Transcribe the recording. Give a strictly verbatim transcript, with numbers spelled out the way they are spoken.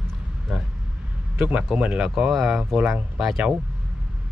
Rồi, trước mặt của mình là có vô lăng ba chấu.